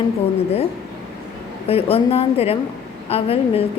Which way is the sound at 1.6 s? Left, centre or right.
Left.